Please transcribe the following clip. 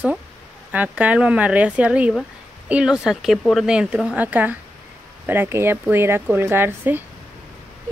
Acá lo amarré hacia arriba y lo saqué por dentro acá para que ella pudiera colgarse.